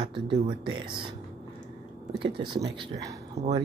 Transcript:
To do with this. Look at this mixture. What